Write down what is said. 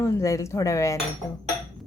होऊन जाईल थोड्या वेळाने तो.